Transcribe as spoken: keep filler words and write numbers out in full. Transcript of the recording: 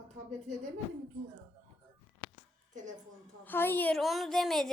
Tableti de demedi mi Tuğra? Telefon, tablet. Hayır, onu demedi.